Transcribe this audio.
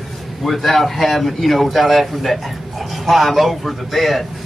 without having, you know, without having to climb over the bed.